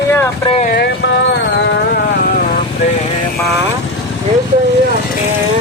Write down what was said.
ప్రేమ ప్రేమ యేసయ్య.